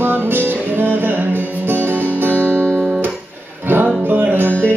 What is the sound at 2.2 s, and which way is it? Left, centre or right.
Music, right.